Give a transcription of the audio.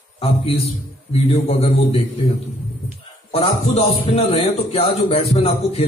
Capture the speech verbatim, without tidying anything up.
आपकी इस वीडियो को अगर वो देखते हैं तो, और आप खुद ऑफ स्पिनर रहे हैं, तो क्या जो बैट्समैन आपको खेल।